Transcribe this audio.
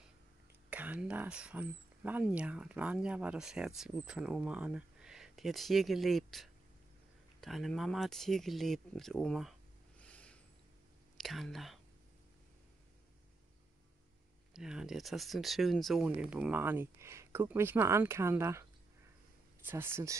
Kanda ist von Vanya. Und Vanya war das Herzblut von Oma Anne. Die hat hier gelebt. Deine Mama hat hier gelebt mit Oma. Kanda. Ja, und jetzt hast du einen schönen Sohn, den Bomani. Guck mich mal an, Kanda. Jetzt hast du einen